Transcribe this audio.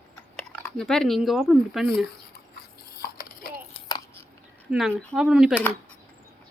இங்கே பாருங்க, இங்கே ஓப்பன் பண்ணி பண்ணுங்க. இந்தாங்க, ஓப்பன் பண்ணி பாருங்க.